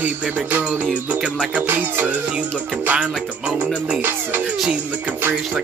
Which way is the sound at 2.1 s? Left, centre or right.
Right.